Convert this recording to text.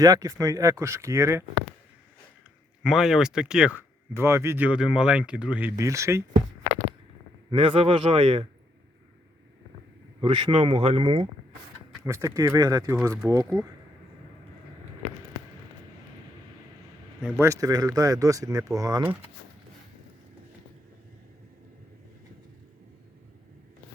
Якісної екошкіри. Має ось таких два відділи, один маленький, другий більший. Не заважає ручному гальму. Ось такий вигляд його збоку. Як бачите, виглядає досить непогано.